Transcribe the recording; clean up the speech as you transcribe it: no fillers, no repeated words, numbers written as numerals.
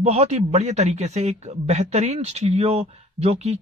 बहुत ही बढ़िया तरीके से एक बेहतरीन स्टीरियो जो कि